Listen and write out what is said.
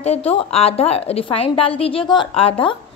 तो आधा रिफाइंड डाल दीजिएगा और आधा।